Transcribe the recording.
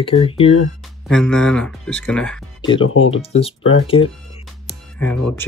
Here, and then I'm just gonna get a hold of this bracket and we'll